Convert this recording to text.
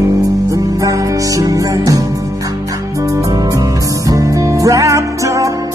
The night she left, wrapped up.